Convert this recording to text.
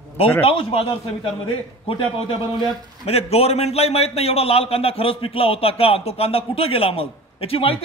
बहुतांश बाजार समित्यांमध्ये खोट्या पावत्या बनवल्यात. म्हणजे गव्हर्नमेंटलाही माहित नाही एवढा लाल कांदा खरंच पिकला होता का, तो कांदा कुठं गेला, मग याची माहिती.